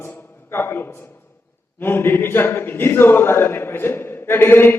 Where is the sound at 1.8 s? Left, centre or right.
Left.